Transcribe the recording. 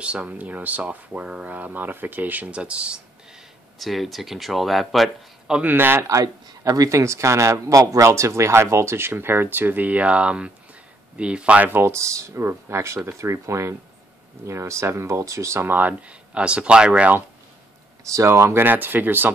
Some, you know, software modifications that's to control that. But other than that, everything's kind of, well, relatively high voltage compared to the 5 volts, or actually the 3.7 volts or some odd supply rail. So I'm gonna have to figure something.